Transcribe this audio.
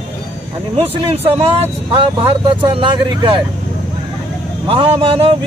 आणि मुस्लिम समाज हा भारताचा नागरिक आहे. महामानव.